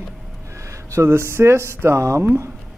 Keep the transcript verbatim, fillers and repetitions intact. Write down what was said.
So the system